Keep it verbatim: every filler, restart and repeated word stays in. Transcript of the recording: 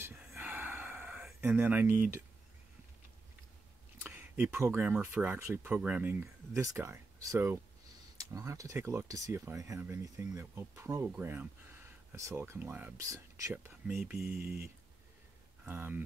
And then I need a programmer for actually programming this guy. So I'll have to take a look to see if I have anything that will program a Silicon Labs chip. Maybe um,